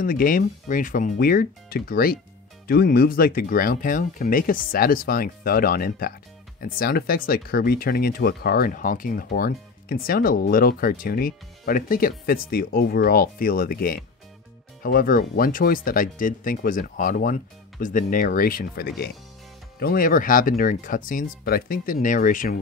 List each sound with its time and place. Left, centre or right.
0.0 s speech: left